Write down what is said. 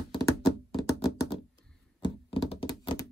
(no speech)